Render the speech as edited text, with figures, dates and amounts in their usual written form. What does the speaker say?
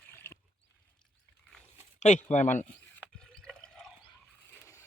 เฮ้ยทำไมมัน